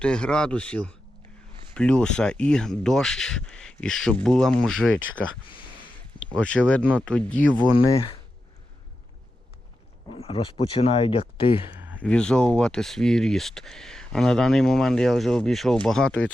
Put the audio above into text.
Градусів плюса і дощ, і щоб була мжичка. Очевидно, тоді вони розпочинають активізовувати свій ріст. А на даний момент я вже обійшов багато і